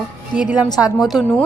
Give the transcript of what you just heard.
দিয়ে দিলাম স্বাদ মতো নুন।